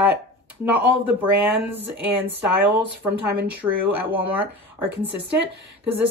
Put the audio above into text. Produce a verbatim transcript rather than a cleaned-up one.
Not all of the brands and styles from Time and Tru at Walmart are consistent, because this